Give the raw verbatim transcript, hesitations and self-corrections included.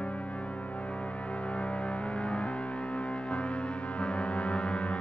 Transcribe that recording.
(no speech)